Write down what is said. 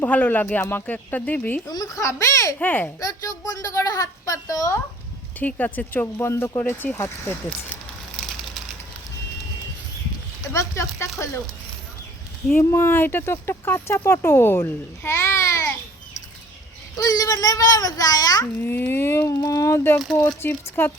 ভালো লাগে, আমাকে একটা দিবি? তুমি খাবে? হ্যাঁ। তো চোখ বন্ধ করো, হাত পাতো। ঠিক আছে, চোখ বন্ধ করেছি, হাত পেতেছি। এবার চোখটা খোলো। এ মা, এটা তো একটা কাঁচা পটল। হ্যাঁ, উল্লি বানাই বড় মজা আয়া। এ মা, দেখো চিপস খাচ্ছে।